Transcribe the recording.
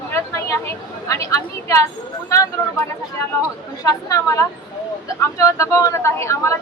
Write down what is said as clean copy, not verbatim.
मिळत नाही आहे आणि आम्ही इथे आज पुन्हा आंदोलन उभारण्यासाठी आलो आहोत, पण शासन आम्हाला आमच्यावर दबाव आणत आहे. आम्हाला.